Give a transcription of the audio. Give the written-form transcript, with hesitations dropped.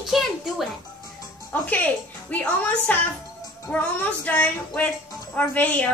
Can't do it. Okay, we're almost done with our video.